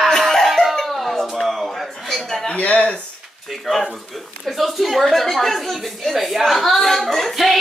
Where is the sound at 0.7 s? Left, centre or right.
Centre.